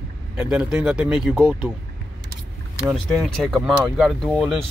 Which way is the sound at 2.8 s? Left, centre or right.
Centre.